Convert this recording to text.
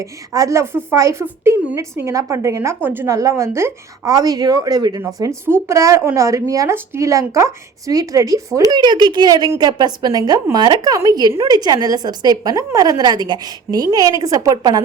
அதில் 5-15 மினிட்ஸ் நீங்கள் என்ன பண்ணுறீங்கன்னா கொஞ்சம் நல்லா வந்து ஆவியோட விடணும் ஃப்ரெண்ட்ஸ். சூப்பராக ஒன்று அருமையான ஸ்ரீலங்கா sweet ready. Full வீடியோக்கு கீழே லிங்கை ப்ரெஸ் பண்ணுங்கள். மறக்காமல் என்னுடைய சேனலை சப்ஸ்கிரைப் பண்ண மறந்துடாதீங்க. நீங்கள் எனக்கு சப்போர்ட் பண்ணால்.